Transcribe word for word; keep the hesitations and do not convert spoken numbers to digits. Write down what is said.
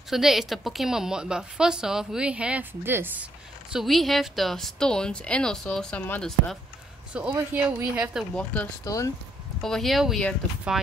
So that is the Pokemon mod, but first off we have this. So we have the stones and also some other stuff. So over here we have the water stone. Over here we have the fire.